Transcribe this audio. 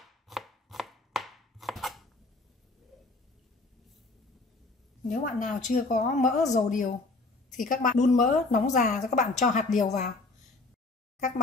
Nếu bạn nào chưa có mỡ dầu điều thì các bạn đun mỡ nóng già rồi các bạn cho hạt điều vào. Các